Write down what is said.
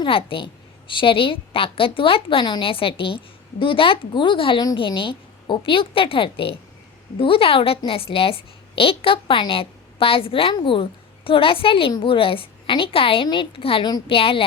राहते. शरीर ताकदवान बनवण्यासाठी दुधात गूळ घालून घेणे उपयुक्त ठरते. दूध आवडत नसल्यास 1 कप पाण्यात 5 ग्रॅम गूळ, थोडासा लिंबू रस आणि काळे मीठ घालून प्यायला.